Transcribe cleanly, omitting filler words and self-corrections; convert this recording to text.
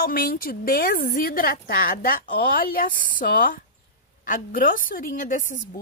Totalmente desidratada, olha só a grossurinha desses